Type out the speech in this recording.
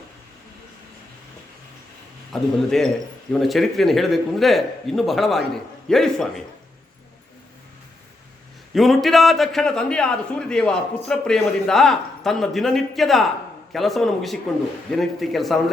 ಅದು ಅಲ್ಲದೆ ಇವನ ಚರಿತ್ರೆಯನ್ನು ಹೇಳಬೇಕು ಅಂದರೆ ಇನ್ನೂ ಬಹಳವಾಗಿದೆ. ಹೇಳಿ ಸ್ವಾಮಿ. ಇವನು ಹುಟ್ಟಿದ ತಕ್ಷಣ ತಂದೆಯಾದ ಸೂರ್ಯದೇವ ಪುತ್ರ ಪ್ರೇಮದಿಂದ ತನ್ನ ದಿನನಿತ್ಯದ ಕೆಲಸವನ್ನು ಮುಗಿಸಿಕೊಂಡು, ದಿನನಿತ್ಯ ಕೆಲಸ ಅಂದರೆ.